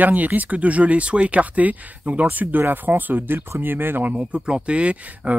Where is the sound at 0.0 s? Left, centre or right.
Right.